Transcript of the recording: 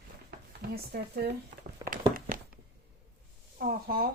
Niestety. Oho.